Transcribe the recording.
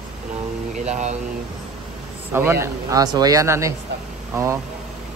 Anong ilahang Amon, suwayanan ni. Oo.